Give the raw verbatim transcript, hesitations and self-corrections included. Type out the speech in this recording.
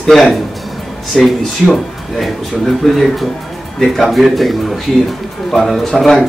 Este año se inició la ejecución del proyecto de cambio de tecnología para los arranques.